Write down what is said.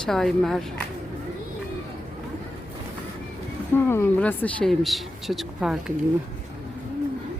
Çaymer. Burası şeymiş, çocuk parkı gibi.